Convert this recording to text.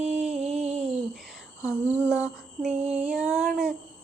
അല്ലാ നീയാണ്.